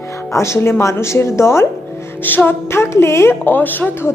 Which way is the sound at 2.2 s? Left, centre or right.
Left.